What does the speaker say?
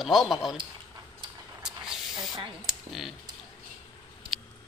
ល្មមបងប្អូន ទៅឆ្ងាញ់។